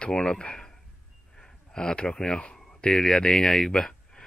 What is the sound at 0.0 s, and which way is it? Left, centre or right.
Speech, left.